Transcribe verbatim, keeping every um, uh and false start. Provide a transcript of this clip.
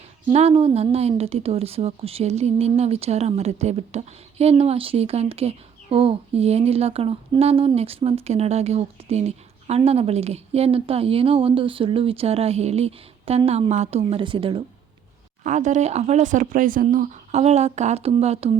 ನಾನು ನನ್ನ ಹೆಂಡತಿ ತೋರಿಸುವ ಖುಷಿಯಲ್ಲಿ ನಿನ್ನ ವಿಚಾರ ಮರೆತೇ ಬಿಟ್ಟ ಎನ್ನುವ ಶ್ರೀಕಾಂತ್ಗೆ, ಓ ಏನಿಲ್ಲ ಕಣೋ, ನಾನು ನೆಕ್ಸ್ಟ್ ಮಂತ್ ಕೆನಡಾಗೆ ಹೋಗ್ತಿದ್ದೀನಿ ಅಣ್ಣನ ಬಳಿಗೆ ಎನ್ನುತ್ತಾ ಏನೋ ಒಂದು ಸುಳ್ಳು ವಿಚಾರ ಹೇಳಿ ತನ್ನ ಮಾತು ಮರೆಸಿದಳು. ಆದರೆ ಅವಳ ಸರ್ಪ್ರೈಸನ್ನು ಅವಳ ಕಾರ್ ತುಂಬ ತುಂಬಿ.